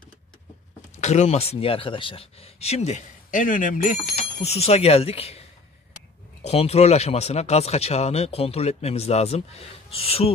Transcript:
Kırılmasın diye arkadaşlar. Şimdi en önemli hususa geldik. Kontrol aşamasına, gaz kaçağını kontrol etmemiz lazım. Su.